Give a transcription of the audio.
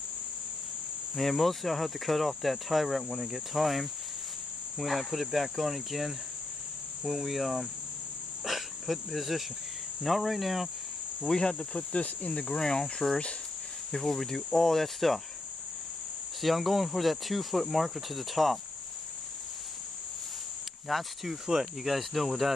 And mostly I'll have to cut off that tie wrap when I get time. When I put it back on again, when we put position. Not right now. We have to put this in the ground first before we do all that stuff. See, I'm going for that 2-foot marker to the top. That's 2 foot. You guys know what that